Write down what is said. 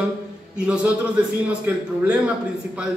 Y nosotros decimos que el problema principal